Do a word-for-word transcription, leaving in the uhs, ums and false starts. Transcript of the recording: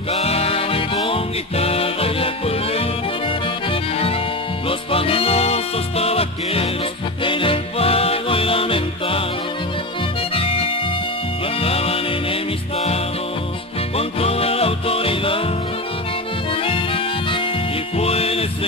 Tocaban con guitarra y acordeón. Los famosos tabaqueros en el pago eran mentados. Andaban enemistados con toda la autoridad. Y fue en ese